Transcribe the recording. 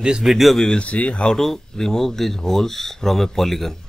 In this video we will see how to remove these holes from a polygon.